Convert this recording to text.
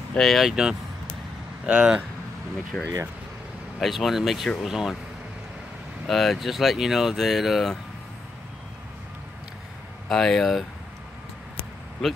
Hey, how you doing? Make sure, yeah. I just wanted to make sure it was on. Just letting you know that I looked.